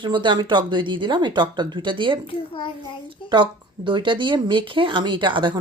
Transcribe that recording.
এর মধ্যে আমি টক দই দিয়ে দিলাম। এই টকটা দুইটা দিয়ে, টক দইটা দিয়ে মেখে আমি এটা আধা ঘন্টা।